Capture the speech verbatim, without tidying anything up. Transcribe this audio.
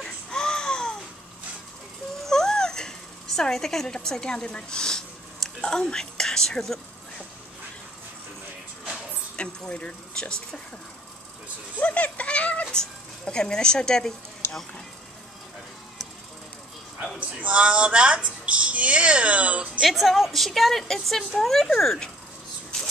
Look! Sorry, I think I had it upside down, didn't I? Oh my gosh, her little her embroidered just for her. Look at that! Okay, I'm gonna show Debbie. Okay. Oh, that's cute. It's all, she got it, it's embroidered.